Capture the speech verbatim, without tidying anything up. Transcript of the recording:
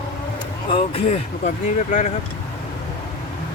โอเคประกอบนี้เรียบร้อยแล้วครับ